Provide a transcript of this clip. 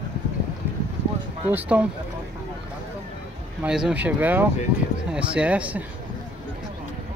Custom. Mais um Chevelle SS.